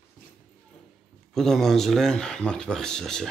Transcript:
Bu da mənzilin mətbəx hissəsi.